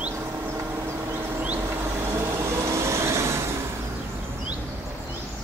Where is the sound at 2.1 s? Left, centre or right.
Right.